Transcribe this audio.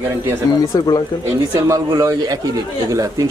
Guarantee আছে। নিচেরগুলো uncle? এই নিচের মালগুলো ওই একই রেট, এগুলা।